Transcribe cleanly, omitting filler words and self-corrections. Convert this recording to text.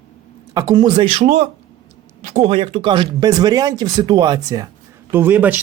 А кому зайшло, в кого, як то кажуть, без варіантів ситуація, то вибачте.